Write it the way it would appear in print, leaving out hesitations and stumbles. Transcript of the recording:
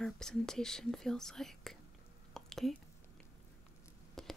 Sensation feels like. Okay.